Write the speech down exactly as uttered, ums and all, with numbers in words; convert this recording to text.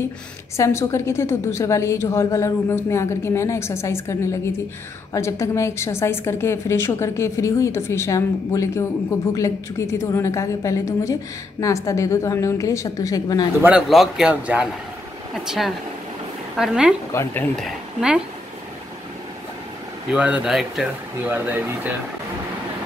Sam सो करके थे तो दूसरे वाले ये जो हॉल वाला रूम है उसमें आकर के मैं ना एक्सरसाइज करने लगी थी। और जब तक मैं एक्सरसाइज करके फ्रेश होकर के फ्री हुई तो फिर श्याम बोले कि उनको भूख लग चुकी थी, तो उन्होंने कहा कि पहले तो मुझे नाश्ता दे दो, तो हमने उनके लिए सत्तू शेक बना दिया। तुम्हारा ब्लॉग के हम जान है। अच्छा, और मैं कंटेंट है। मैं you are the director, you are the editor.